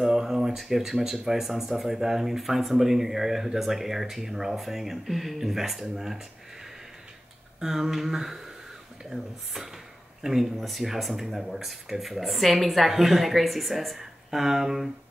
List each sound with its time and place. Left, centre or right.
0.0 s a sound: centre
0.6 s speech: centre
7.6 s speech: centre